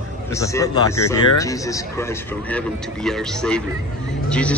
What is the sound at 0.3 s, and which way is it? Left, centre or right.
A man's voice, centre.